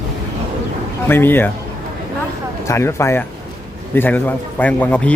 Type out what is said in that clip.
ไม่มีเหรอ สถานีรถไฟอ่ะ มีสถานีรถไฟวังกะพี